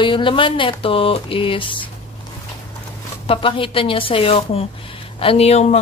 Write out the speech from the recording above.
Yung laman nito is papakita niya sa'yo kung ano yung